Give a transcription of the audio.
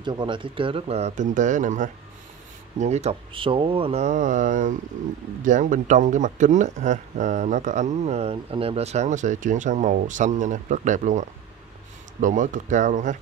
Trong con này thiết kế rất là tinh tế anh em ha. Những cái cọc số nó dán bên trong cái mặt kính đó, ha, nó có ánh, anh em ra sáng nó sẽ chuyển sang màu xanh nha anh em, rất đẹp luôn ạ. Độ mới cực cao luôn ha.